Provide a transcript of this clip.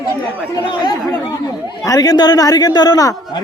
Hurricane ধরো না, hurricane ধরো না।